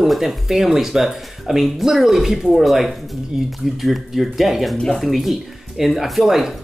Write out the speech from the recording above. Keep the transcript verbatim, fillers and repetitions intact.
Within families, but I mean, literally, people were like, you, you, you're, you're dead. You have nothing to eat. And I feel like.